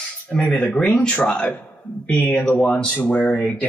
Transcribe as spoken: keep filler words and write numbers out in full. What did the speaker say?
And maybe the green tribe being the ones who wear a